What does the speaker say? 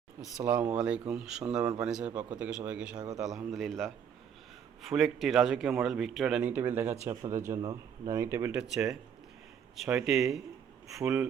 আসসালামু আলাইকুম, সুন্দরবন ফার্নিচারের পক্ষ থেকে সবাইকে স্বাগত। আলহামদুলিল্লাহ, ফুল একটি রাজকীয় model Victoria dining table দেখাচ্ছি আপনাদের জন্য। ডাইনিং টেবিলটা হচ্ছে 6টি ফুল।